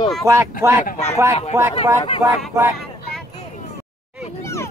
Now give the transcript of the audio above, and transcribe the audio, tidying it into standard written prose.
Quack, quack, quack, quack, quack, quack, quack.